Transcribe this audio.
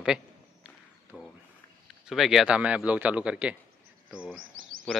पे। तो सुबह गया था मैं ब्लॉग चालू करके, तो पूरा।